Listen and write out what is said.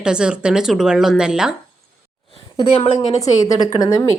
ചേർത്തിന്, ചുടുവെള്ളമൊന്നല്ല. ഇത് നമ്മളിങ്ങനെ ചെയ്തെടുക്കണത്.